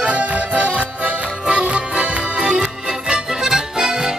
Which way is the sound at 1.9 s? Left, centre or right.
Right.